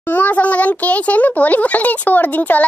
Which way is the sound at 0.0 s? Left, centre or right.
Left.